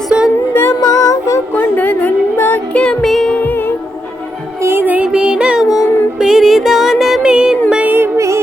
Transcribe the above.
சொந்தமாக கொண்டதன் பாக்கியமே. இதை விடவும் பெரிதான மேன்மை.